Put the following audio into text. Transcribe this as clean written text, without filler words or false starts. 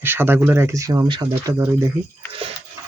সাদাগুলোর একই সিস্টেম, আমি সাদা একটা ধরে দেখি।